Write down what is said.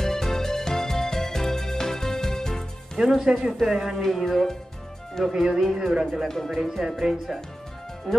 Yo no sé si ustedes han leído lo que yo dije durante la conferencia de prensa. No.